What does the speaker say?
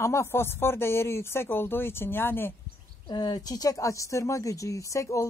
Ama fosfor değeri yüksek olduğu için, yani çiçek açtırma gücü yüksek olduğu